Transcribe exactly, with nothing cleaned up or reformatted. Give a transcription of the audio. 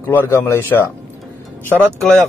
Keluarga Malaysia. Syarat kelayakan.